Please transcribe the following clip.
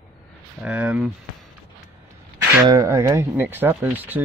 So okay, next up is to